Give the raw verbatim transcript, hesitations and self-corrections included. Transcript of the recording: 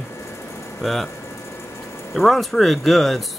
But it runs pretty good.